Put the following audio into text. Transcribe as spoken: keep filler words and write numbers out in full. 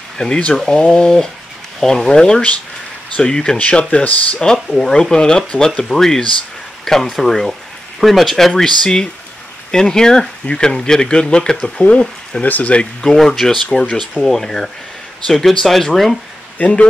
And these are all on rollers, so you can shut this up or open it up to let the breeze come through. Pretty much every seat in here, you can get a good look at the pool, and this is a gorgeous, gorgeous pool in here. So good size room, indoor.